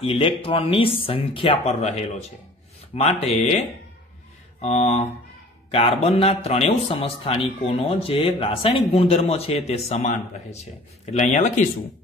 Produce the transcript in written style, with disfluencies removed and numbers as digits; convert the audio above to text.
ઇલેક્ટ્રોનની સંખ્યા પર રહેલો છે. માટે કાર્બનના ત્રણેય સમસ્થાનિકોનો જે રાસાયણિક ગુણધર્મ છે તે સમાન રહે છે. એટલે અહીંયા લખીશું.